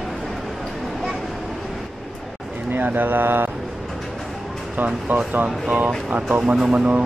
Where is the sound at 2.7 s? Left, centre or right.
Right.